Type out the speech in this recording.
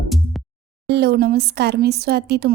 Hello, नमस्कार. मी स्वाती.